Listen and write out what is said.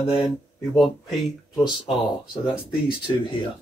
And then we want P plus R. So that's these two here.